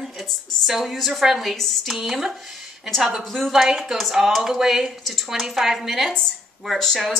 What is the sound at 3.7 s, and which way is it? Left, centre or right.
A woman's voice, centre.